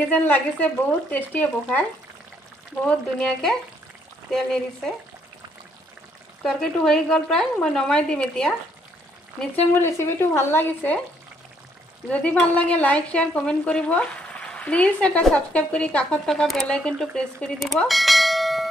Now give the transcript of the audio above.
যেন লাগিছে, বহুত টেষ্টি হ'ব খাই। বহুত ধুনীয়াকৈ তেল এৰিছে। তৰকাৰীটো হৈ গ'ল প্ৰায়, মই নমাই দিম এতিয়া। নিশ্চয় মোৰ ৰেচিপিটো ভাল লাগিছে। যদি ভাল লাগে like, share, comment কৰিব। প্লিজ এটা ছাবস্ক্ৰাইব কৰি কাষত থকা বেল আইকনটো প্ৰেছ কৰি দিব।